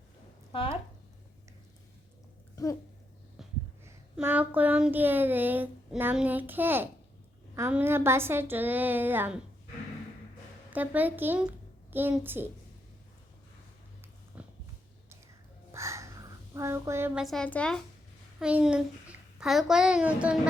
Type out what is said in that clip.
আর? মা কলম দিয়ে নাম রেখে আমরা বাসায় চলে এলাম। তারপর কিনছি ভালো করে বাসায় যায়, আমি ভালো করে নতুন।